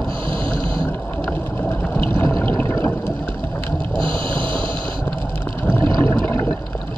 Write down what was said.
(no speech)